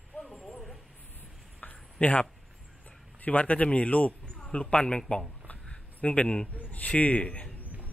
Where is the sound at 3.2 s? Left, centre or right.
Left.